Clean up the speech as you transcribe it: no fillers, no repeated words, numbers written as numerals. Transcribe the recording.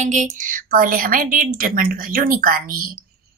पहले हमें determinant value निकालनी है।